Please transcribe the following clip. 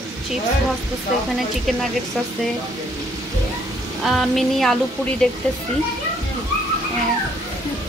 Chips ভাজতেছে, ওখানে chicken nuggets আছে, mini আলু পুরি দেখতেছি। হ্যাঁ।